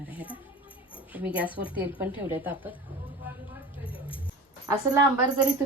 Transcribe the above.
आहे ना. तर मी गॅसवर तेल पण ठेवलंय तापत. असं लांबार जरी.